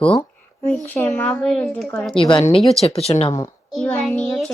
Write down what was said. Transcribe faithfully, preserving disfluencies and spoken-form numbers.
మీ క్షేమాభివృద్ధి కొరకు ఇవన్నీ చెప్పుచున్నాము. ఇవన్నీ.